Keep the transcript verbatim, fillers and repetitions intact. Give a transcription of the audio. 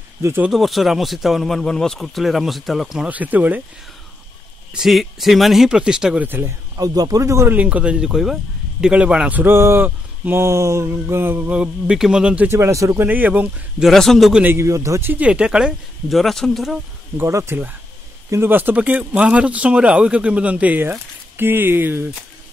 ଯେଉଁ ଚଉଦ ବର୍ଷ ରାମ ସୀତା ହନୁମାନ ବନବାସ କରୁଥିଲେ, ରାମ ସୀତା ଲକ୍ଷ୍ମଣ, ସେତେବେଳେ ସେ ସେଇମାନେ ହିଁ ପ୍ରତିଷ୍ଠା କରିଥିଲେ। ଆଉ ଦ୍ୱାପର ଯୁଗର ଲିଙ୍କ କଥା ଯଦି କହିବା, ଏଠି କାଳେ ବାଣାସୁର ବି କିମ୍ବଦନ୍ତୀ ଅଛି ବାଣାସୁରକୁ ନେଇ ଏବଂ ଜରାସନ୍ଧକୁ ନେଇକି ବି ମଧ୍ୟ ଅଛି ଯେ ଏଇଟା କାଳେ ଜରାସନ୍ଧର ଗଡ଼ ଥିଲା। କିନ୍ତୁ ବାସ୍ତବିକ ମହାଭାରତ ସମୟରେ ଆଉ ଏକ କିମ୍ବଦନ୍ତୀ ଏଇଆ କି।